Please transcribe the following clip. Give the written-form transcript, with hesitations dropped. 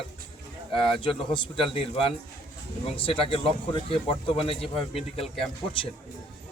জন্য হসপিটাল নির্মাণ এবং সেটাকে লক্ষ্য রেখে বর্তমানে যেভাবে মেডিকেল ক্যাম্প করছেন।